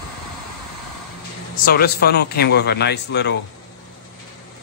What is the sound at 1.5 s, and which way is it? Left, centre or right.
Speech, left.